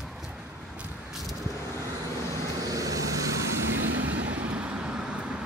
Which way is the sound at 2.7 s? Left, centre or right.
Right.